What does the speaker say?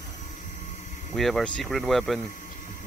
We have our secret weapon.